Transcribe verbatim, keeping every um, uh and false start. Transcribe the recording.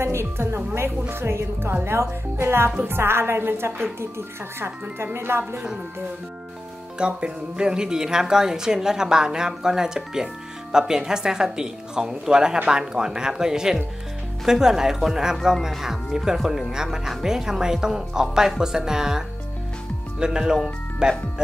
นิทสนมไม่คุ้นเคยกันก่อนแล้วเวลาปรึกษาอะไรมันจะเป็นติดติดขัดขัดๆมันจะไม่ราบรื่นเหมือนเดิม ก็เป็นเรื่องที่ดีนะครับ ก็อย่างเช่นรัฐบาลนะครับ ก็น่าจะเปลี่ยนปรับเปลี่ยนทัศนคติของตัวรัฐบาลก่อนนะครับ ก็อย่างเช่น เพื่อนๆหลายคนนะครับ ก็มาถามมีเพื่อนคนหนึ่งนะครับ มาถามเอ๊ะทำไมต้องออกป้ายโฆษณา รณรงค์แบบ